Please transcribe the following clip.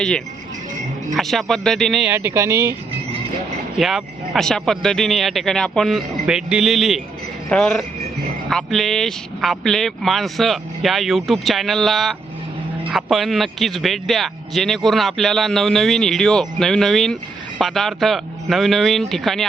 पाहिजे. अशा पद्धतीने या ठिकाणी आपण भेट दिलेली आहे. तर आपले आपले माणसं या यूट्यूब चॅनलला आपण नक्कीच भेट द्या, जेणेकरून आपल्याला नवनवीन व्हिडिओ, नवीन नवीन पदार्थ, नवीन नवीन ठिकाणी.